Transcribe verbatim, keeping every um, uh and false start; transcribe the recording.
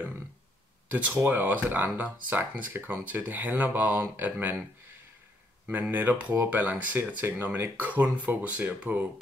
Det tror jeg også, at andre sagtens kan komme til. Det handler bare om, at man, man netop prøver at balancere ting, når man ikke kun fokuserer på,